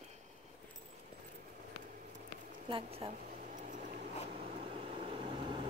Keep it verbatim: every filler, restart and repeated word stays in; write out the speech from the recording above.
Langsomt.